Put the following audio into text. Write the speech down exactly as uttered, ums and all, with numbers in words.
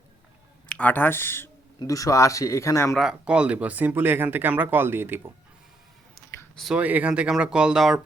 আঠাশ দুশো আশি, এখানে আমরা কল দেব। সিম্পলি এখান থেকে আমরা কল দিয়ে দিব। সো এখান থেকে আমরা কল দেওয়ার।